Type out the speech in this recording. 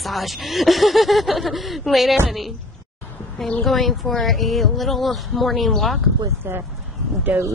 Massage. Later, honey. I'm going for a little morning walk with the doge.